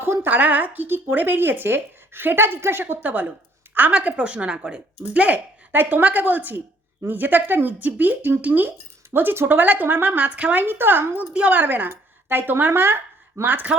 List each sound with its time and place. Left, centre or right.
0.0 s a sound: right
0.3 s speech: right
0.9 s a woman's voice: right
2.8 s speech: right
9.0 s a woman's voice: right
9.6 s speech: right
10.7 s a woman's voice: right
11.2 s speech: right
11.6 s a woman's voice: right
13.4 s speech: right